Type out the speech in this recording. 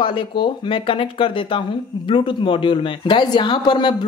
वाले को मैं कनेक्ट कर देता हूँ ब्लूटूथ मॉड्यूल में। गाइज यहाँ पर मैं